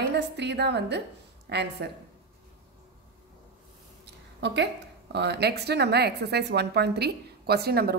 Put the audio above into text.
-3 தான் வந்து answer. Okay, next நம்ம exercise 1.3 question number.